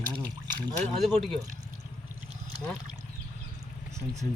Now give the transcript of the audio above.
അത് പൊട്ടിക്കോ?